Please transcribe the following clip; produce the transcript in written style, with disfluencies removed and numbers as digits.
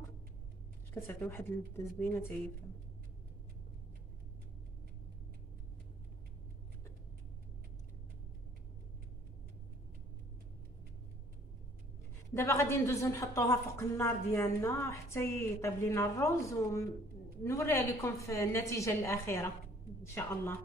باش كتعطي واحد اللذة زوينة حتى هي. دابا غادي ندوزو نحطوها فوق النار ديالنا حتى يطيب لينا الروز، ونوريها لكم في النتيجة الأخيرة ان شاء الله.